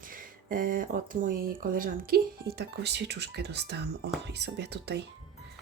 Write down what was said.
Od mojej koleżanki i taką świeczuszkę dostałam. O, i sobie tutaj.